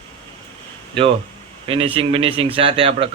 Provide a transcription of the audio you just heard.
જો ફિનિશિંગ બિનિશિંગ સાથે આપણે.